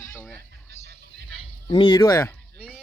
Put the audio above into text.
ตรงเนี้ย มีด้วยอ่ะ มี